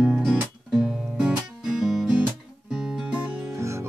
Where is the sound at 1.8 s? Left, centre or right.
Centre.